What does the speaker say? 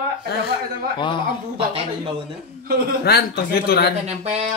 Eta mah ampuh banget. Paten bauna. Ran, tong gitu Ran. Nempel.